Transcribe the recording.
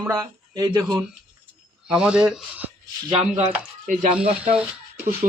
আমরা এই দেখুন আমাদের জাম গাছ, এই জাম গাছটাও খুব।